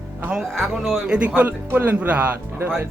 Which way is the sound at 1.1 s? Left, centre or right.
Right.